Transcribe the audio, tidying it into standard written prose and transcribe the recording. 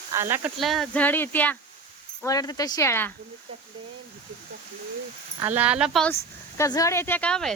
आला कुठलं झड येत्या, वरडते त्या शेळ्या. आला आला पाऊस का झड येत्या का माहित.